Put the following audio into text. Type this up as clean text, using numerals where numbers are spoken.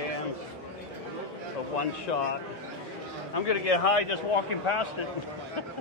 Of one shot. I'm gonna get high just walking past it.